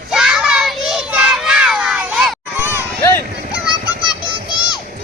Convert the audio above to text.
Teacher రావాలి.